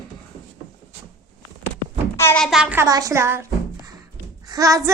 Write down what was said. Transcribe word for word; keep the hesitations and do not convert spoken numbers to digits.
Evet arkadaşlar. Hazır.